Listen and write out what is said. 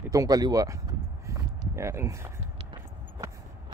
Itong kaliwa. Yan.